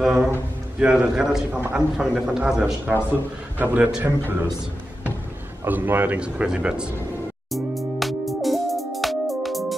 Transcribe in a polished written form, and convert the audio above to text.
Ja, relativ am Anfang der Phantasiastraße, da wo der Tempel ist. Also neuerdings Crazy Bats.